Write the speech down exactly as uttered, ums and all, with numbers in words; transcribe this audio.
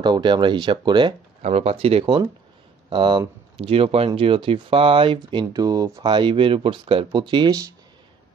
মোটামুটি আমরা হিসাব করে আমরা পাচ্ছি দেখুন zero point zero three five into ফাইভের উপর স্কোয়ার পঁচিশ।